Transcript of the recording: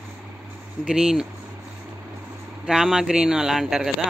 Green, Rama green అలా అంటారు కదా.